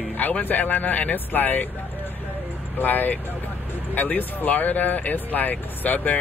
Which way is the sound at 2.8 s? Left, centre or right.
Left.